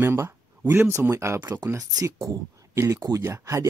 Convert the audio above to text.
Remember, William Samoei Arap Ruto kuna siku ilikuja hadi.